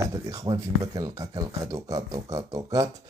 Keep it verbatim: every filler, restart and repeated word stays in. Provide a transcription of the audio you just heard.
هذا الاخوان فيما كنلقى كنلقى deux quatre deux quatre deux quatre.